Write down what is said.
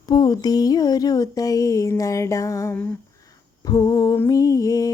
പുതിയൊരു തൈ നടാം ഭൂമിയെ.